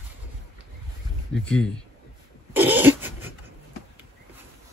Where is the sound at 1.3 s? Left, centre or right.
Centre.